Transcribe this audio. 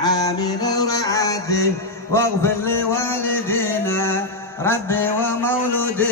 عامل رعاته واغفر لوالدينا ربي ومولودينا.